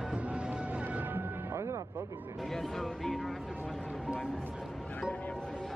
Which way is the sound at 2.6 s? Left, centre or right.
Centre.